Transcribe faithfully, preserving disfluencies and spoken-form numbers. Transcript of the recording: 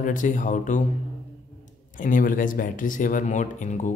Let's see how to enable guys battery saver mode in Google.